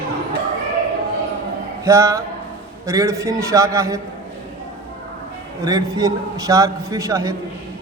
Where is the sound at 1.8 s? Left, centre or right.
Centre.